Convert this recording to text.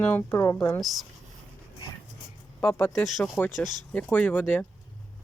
No problems. Папа, ти що хочеш? Якої води?